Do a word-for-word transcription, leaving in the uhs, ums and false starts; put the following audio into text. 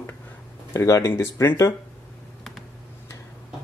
Regarding this printer.